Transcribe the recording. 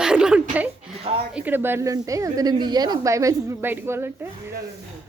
బర్రెలు ఉంటాయి. ఇక్కడ బర్రెలు ఉంటాయి. అతను నేను తీయ, నాకు భయం అవుతుంది బయటకు పోవాలంటే.